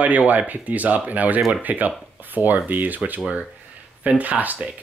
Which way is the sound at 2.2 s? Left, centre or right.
Right.